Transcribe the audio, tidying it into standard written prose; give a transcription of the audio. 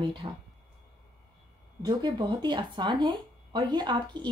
मीठा, जो कि बहुत ही आसान है और ये आपकी।